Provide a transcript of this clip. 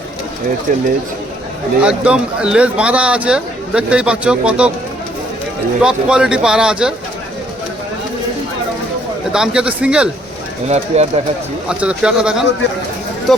এই হচ্ছে লেজ। একদম লেজ বাঁধা আছে, দেখতেই পাচ্ছ কত টপ কোয়ালিটি পায়রা আছে। এর দাম কি আছে সিঙ্গেল? ওনার পেয়ার দেখাচ্ছি। আচ্ছা, পেয়ারটা দেখান তো।